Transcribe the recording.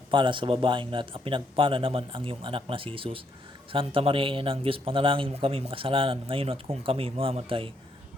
Pinagpala sa babaeng lahat, at pinagpala naman ang iyong anak na si Jesus. Santa Maria, Ina ng Diyos, panalangin mo kami makasalanan ngayon at kung kami mamamatay.